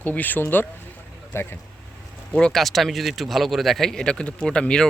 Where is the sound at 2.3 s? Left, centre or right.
Centre.